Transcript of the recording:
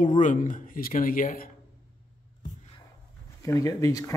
Room is going to get these.